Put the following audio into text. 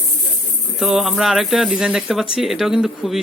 তো আমরা আরেকটা ডিজাইন দেখতে পাচ্ছি, এটাও কিন্তু খুবই